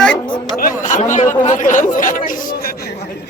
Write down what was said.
আনন্দ উপভোগ করুন।